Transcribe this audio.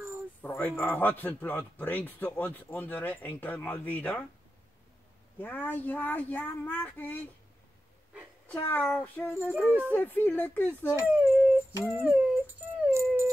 Räuber Hotzenplotz, bringst du uns unsere Enkel mal wieder? Ja, ja, ja, mach ich. Ciao, schöne Grüße, viele Küsse. Tschüss, tschüss, tschüss.